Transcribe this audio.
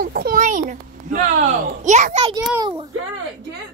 Coin. No. Yes, I do. Get it. Get.